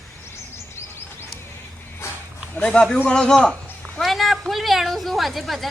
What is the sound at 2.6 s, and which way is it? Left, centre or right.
A man's voice, centre.